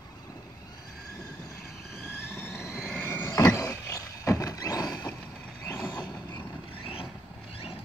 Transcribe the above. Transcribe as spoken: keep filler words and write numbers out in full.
(no speech)